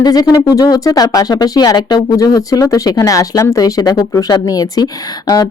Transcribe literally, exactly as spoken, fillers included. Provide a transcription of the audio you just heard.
যেখানে পুজো হচ্ছে তার পাশাপাশি আরেকটাও পুজো হচ্ছিল, তো সেখানে আসলাম। তো এসে দেখো প্রসাদ নিয়েছি।